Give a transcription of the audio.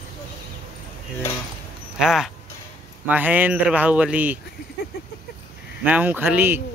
हाँ महेंद्र बाहुबली, मैं हूँ खली।